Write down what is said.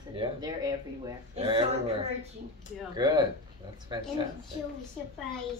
Yeah. They're everywhere. They're It's so everywhere. encouraging. Yeah. Good. That's fantastic. And she was surprised.